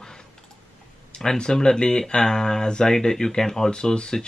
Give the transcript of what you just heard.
And similarly, side you can also switch.